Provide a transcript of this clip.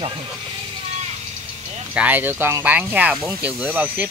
Rồi tụi con bán ra 4,5 triệu bao ship.